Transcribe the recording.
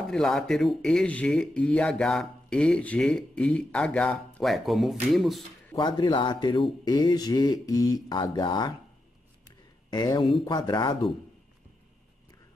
Quadrilátero EGIH, EGIH. Ué, como vimos, quadrilátero EGIH é um quadrado.